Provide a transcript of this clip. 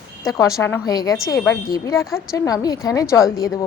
তা কষানো হয়ে গেছে। এবার গ্রেভি রাখার জন্য আমি এখানে জল দিয়ে দেবো।